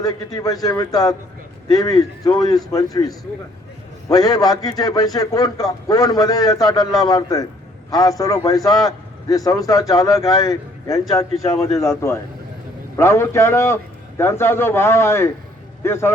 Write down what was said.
किती पैसे मिळतात? 23, 24, 25. मग हे बाकीचे पैसे कोण कोण मध्ये याचा डल्ला मारतोय? हा सर्व पैसा जे संस्था चालक आहे यांच्या खिशामध्ये जातो आहे. प्रामुख्यानं त्यांचा जो भाव आहे ते सर्व.